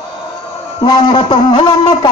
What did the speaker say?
ഞാനിടെ തുമ്മിയമ്മ.